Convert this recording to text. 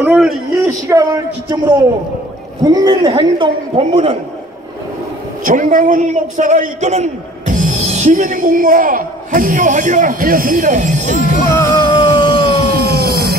오늘 이 시간을 기점으로 국민행동본부는 전광훈 목사가 이끄는 시민군과 합류하기로 하였습니다.